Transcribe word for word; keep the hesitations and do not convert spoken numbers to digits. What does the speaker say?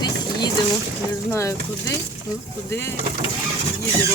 Десь їдемо, не знаю куди, ну куди їдемо.